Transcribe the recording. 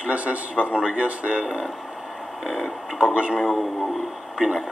Υψηλές θέσεις της βαθμολογίας του παγκοσμίου πίνακα.